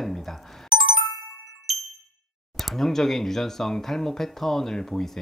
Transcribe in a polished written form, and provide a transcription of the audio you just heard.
입니다. 전형적인 유전성 탈모 패턴을 보이세요.